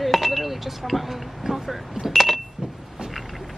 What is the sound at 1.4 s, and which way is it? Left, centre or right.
Speech, centre.